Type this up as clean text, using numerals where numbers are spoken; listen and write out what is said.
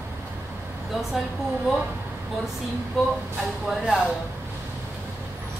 2 al cubo por 5 al cuadrado.